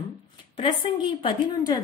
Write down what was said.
பிரசங்கி 11.